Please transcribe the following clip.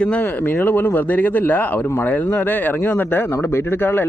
മീനുകൾ പോലും വെറുതെ ഇരിക്കത്തില്ല. അവർ മഴയിൽ നിന്ന് വരെ ഇറങ്ങി വന്നിട്ട് നമ്മുടെ ബെയ്റ്റ് എടുക്കാനുള്ള.